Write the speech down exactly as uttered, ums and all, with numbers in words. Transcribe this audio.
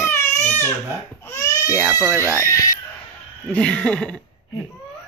You pull her back? Yeah, pull her back.